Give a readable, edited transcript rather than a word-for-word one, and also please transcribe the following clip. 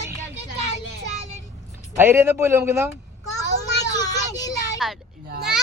ഐരിയെന്നെ പോലെ നമുക്കിന്നാ.